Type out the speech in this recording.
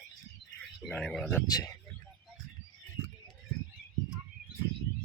গাড়ি ঘোড়া যাচ্ছে।